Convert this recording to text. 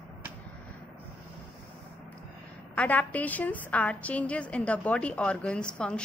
Adaptations are changes in the body organs function.